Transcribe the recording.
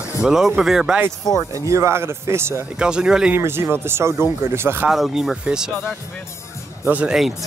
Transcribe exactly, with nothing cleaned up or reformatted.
We lopen weer bij het fort en hier waren de vissen. Ik kan ze nu alleen niet meer zien, want het is zo donker. Dus we gaan ook niet meer vissen. Wel, daar is de vis. Dat is een eend.